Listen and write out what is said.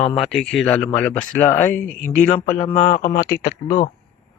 Kamatik sila, lumalabas sila. Ay, hindi lang pala mga kamatik, tatlo.